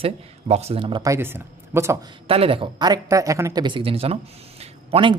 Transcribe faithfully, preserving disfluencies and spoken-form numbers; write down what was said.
বা অক্সিজেন আমরা পাইতেছি না, বুঝছো? তাহলে দেখো, আরেকটা এখন একটা বেসিক জিনিস জানো, অনেক।